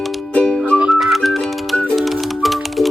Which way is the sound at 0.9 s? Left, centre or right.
Centre.